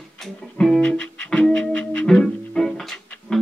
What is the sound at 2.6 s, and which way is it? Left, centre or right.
Music, centre.